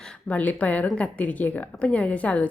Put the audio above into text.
വള്ളിപ്പയറും കത്തിരിക്കയൊക്കെ. അപ്പം ഞാൻ വിചാരിച്ചു അത്.